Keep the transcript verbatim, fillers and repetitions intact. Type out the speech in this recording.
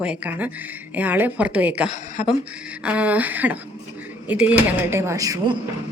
പോയേക്കാണ്, ആൾ പുറത്ത് പോയേക്കാം. അപ്പം കണ്ടോ, ഇത് ഞങ്ങളുടെ വാഷ്റൂം.